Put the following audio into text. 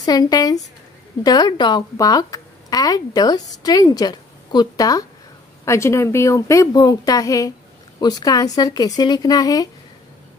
Sentence, the dog bark at the stranger. कुत्ता अजनबियों पे भौंकता है। उसका आंसर कैसे लिखना है?